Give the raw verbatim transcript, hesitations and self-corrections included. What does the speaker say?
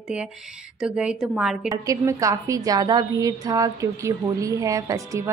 हैं। तो गई तो मार्केट मार्केट में काफ़ी ज़्यादा भीड़ था क्योंकि होली है, फेस्टिवल।